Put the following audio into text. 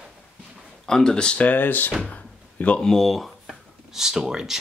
Under the stairs, we've got more storage.